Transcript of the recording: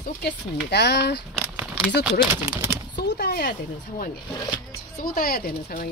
쏟겠습니다. 미소토를 지금 쏟아야 되는 상황이에요. 쏟아야 되는 상황이.